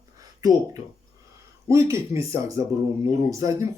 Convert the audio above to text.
Тобто, у яких місцях заборонено рух заднім